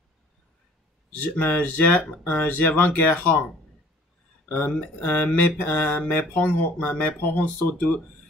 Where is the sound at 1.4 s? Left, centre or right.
Left.